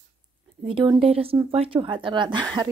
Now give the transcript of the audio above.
ቪዲዮ እንዳይረዝምባችሁ አጠር አጠር።